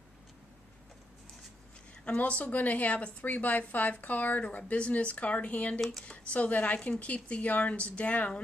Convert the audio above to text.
I'm also going to have a 3x5 card or a business card handy so that I can keep the yarns down.